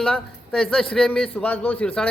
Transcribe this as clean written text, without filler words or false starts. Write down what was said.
त्याचं श्रेय मी सुभाषभाऊ शिरसाळे.